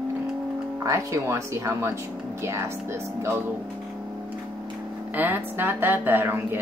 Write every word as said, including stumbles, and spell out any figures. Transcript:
I actually want to see how much gas this guzzle. And it's not that bad on gas.